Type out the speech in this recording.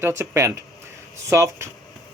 এটা হচ্ছে pant, soft.